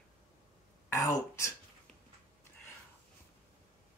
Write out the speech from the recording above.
Out.